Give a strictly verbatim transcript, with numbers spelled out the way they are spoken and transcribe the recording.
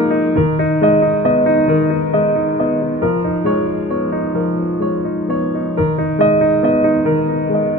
(no speech)